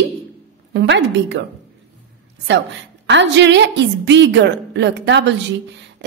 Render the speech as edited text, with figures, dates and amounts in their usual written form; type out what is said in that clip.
ومن بعد bigger. So Algeria is bigger. Look, double G.